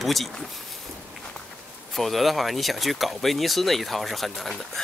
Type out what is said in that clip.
补给，否则的话，你想去搞威尼斯那一套是很难的。